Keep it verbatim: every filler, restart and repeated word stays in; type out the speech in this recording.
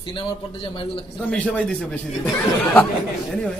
সিনেমার পর্দায় যে মাইরগুলো এটা মিশে ভাই দিছে বেশি। এনিওয়ে।